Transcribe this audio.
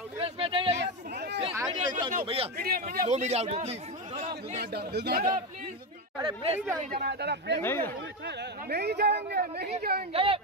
आगे भैया, no media out, please. अरे प्रेस नहीं जाना है दादा, प्रेस नहीं जाएंगे, नहीं जाएंगे।